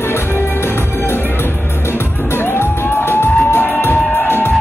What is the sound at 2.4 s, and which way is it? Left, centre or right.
Music, left.